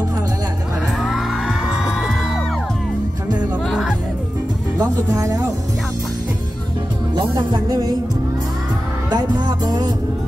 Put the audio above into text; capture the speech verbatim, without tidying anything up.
ต้องเข้าแล้วแหละจังหวะนี้ ข้างหน้าร้องได้ไหม ร้องสุดท้ายแล้ว ร้องดังๆได้ไหม ได้ภาพนะฮะ